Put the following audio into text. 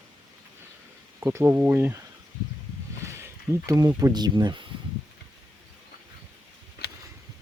Котлової і тому подібне.